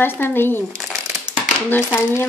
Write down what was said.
Arkadaşlarına yiyin. Bunları sen yiyemezsin.